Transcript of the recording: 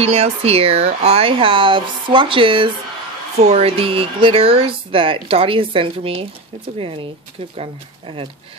Nails here. I have swatches for the glitters that Dottie has sent for me. It's okay, honey. Could have gone ahead.